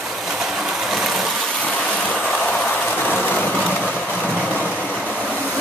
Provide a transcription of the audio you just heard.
(no speech)